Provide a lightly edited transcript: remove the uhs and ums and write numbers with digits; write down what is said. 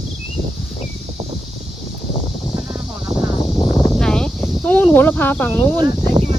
ไหน นู่นโหระพาฝั่งนู่น ไอ้ที่มัน